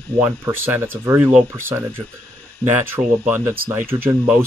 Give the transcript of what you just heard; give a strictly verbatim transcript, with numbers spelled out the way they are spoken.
one percent. It's a very low percentage of natural abundance nitrogen. Most